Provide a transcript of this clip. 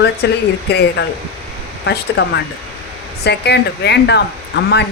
உளைச்சலில் இருக்கிறீர்கள். First command. Second, வேண்டாம் அம்மா.